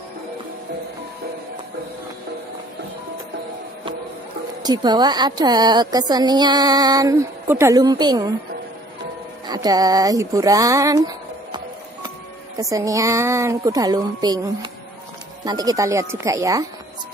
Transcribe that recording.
Di bawah ada kesenian kuda lumping. Ada hiburan kesenian kuda lumping. Nanti kita lihat juga ya.